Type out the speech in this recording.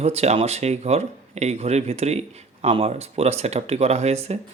হচ্ছে আমার সেই ঘর। এই ঘরের ভিতরেই আমার পুরো সেট আপটি করা হয়েছে।